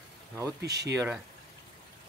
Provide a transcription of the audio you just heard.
А вот пещера.